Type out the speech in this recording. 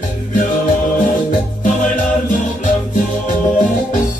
Cumbia, a bailar lo blanco.